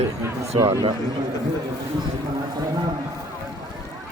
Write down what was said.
สอนแล้ว